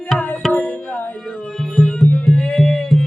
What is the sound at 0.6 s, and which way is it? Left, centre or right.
Tabla, left.